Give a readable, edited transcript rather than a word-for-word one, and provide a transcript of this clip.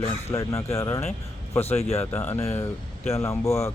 લેન્ડસ્લાઇડના કારણે ફસાઈ ગયા હતા અને ત્યાં લાંબો.